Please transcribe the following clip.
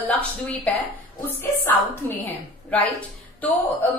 लक्षद्वीप है उसके साउथ में है, राइट। तो